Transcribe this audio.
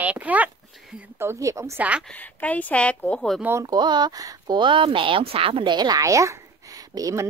Hết. Tội nghiệp ông xã. Cái xe của hồi môn của mẹ ông xã mình để lại á, bị mình.